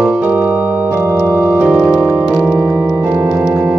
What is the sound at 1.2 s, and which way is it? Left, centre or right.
Organ, right.